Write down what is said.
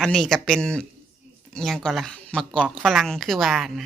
อันนี้ก็เป็น หยังก่อนล่ะมะกอกฝรั่งคือว่านะ